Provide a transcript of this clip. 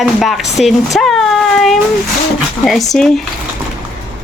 Unboxing time! Let's see.